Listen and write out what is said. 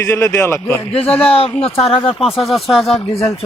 ডিজেলে দেওয়া লাগতো আর কি। ডিজেলে আপনার 4000, 5000, 6000 ডিজেল।